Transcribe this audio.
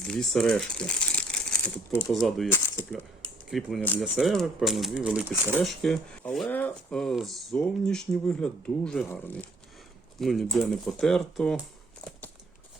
Дві сережки. Тут позаду є кріплення для сережок, певно, дві великі сережки. Але зовнішній вигляд дуже гарний. Ну, ніде не потерто.